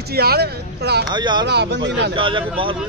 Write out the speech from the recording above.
یار، بھرا بندی نال۔